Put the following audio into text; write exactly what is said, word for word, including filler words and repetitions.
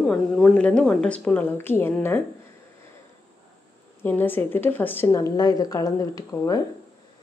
One ஒன்றுலேருந்து ஒன்றரை spoon அளவுக்கு எண்ணெய் எண்ணெய் சேர்த்துட்டு ஃபஸ்ட்டு நல்லா இதை கலந்து விட்டுக்கோங்க.